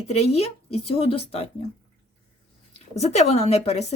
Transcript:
Є, і цього достатньо. Зате вона не пересихає.